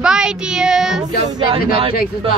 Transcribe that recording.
Bye, dears. Don't let the go chase us.